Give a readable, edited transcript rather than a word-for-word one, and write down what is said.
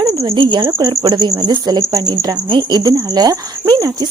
ஆனந்த் வந்து yellow colour புடவையை வந்து செலக்ட் பண்ணிடுறாங்க. இதனால மீனாட்சி